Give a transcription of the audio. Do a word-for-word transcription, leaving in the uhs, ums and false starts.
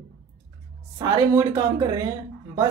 सारे मोड काम कर रहे हैं बस।